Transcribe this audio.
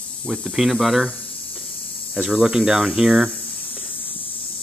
With the peanut butter, as we're looking down here,